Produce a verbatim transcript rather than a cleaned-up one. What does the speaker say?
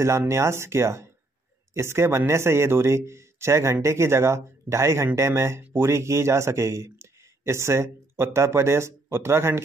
शिलान्यास किया। इसके बनने से ये दूरी छः घंटे की जगह ढाई घंटे में पूरी की जा सकेगी। इससे उत्तर प्रदेश, उत्तराखंड।